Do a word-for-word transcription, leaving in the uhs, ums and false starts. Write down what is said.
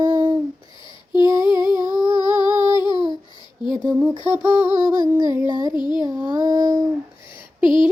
യയയായ യദുമുഖഭാവങ്ങൾ അറിയാം.